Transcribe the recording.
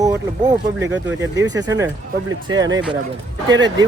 એટલે બહુ પબ્લિક હતું. અત્યારે દિવસે છે ને પબ્લિક છે નહીં બરાબર. અત્યારે.